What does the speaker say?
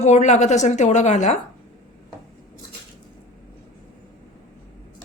गोड लागत असेल तेवढं घाला.